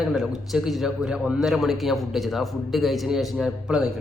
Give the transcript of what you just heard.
ഉണ്ടല്ലോ, ഉച്ചയ്ക്ക് ഒരു 1:30 മണിക്ക് ഞാൻ ഫുഡ് കഴിച്ചത്. ആ ഫുഡ് കഴിച്ചതിന് ശേഷം ഞാൻ എപ്പോഴാണ് കഴിക്കണം.